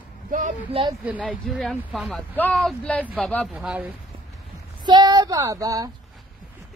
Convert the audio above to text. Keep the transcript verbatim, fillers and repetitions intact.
God bless the Nigerian farmers. God bless Baba Buhari. Say Baba.